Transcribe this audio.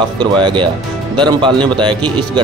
करवाया गया। धर्मपाल ने बताया कि इस।